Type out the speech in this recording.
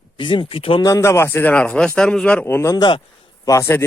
Bizim pitondan da bahseden arkadaşlarımız var. Ondan da bahsedin.